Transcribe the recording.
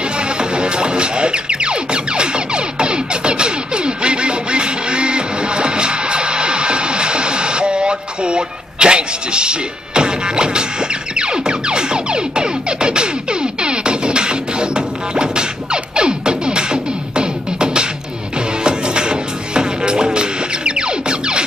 Hardcore gangster shit.